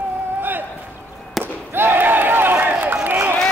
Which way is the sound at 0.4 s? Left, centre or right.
Right.